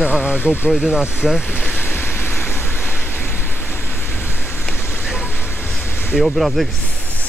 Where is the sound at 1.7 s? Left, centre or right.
Left.